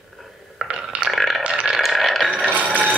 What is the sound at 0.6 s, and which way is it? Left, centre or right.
Burping, centre.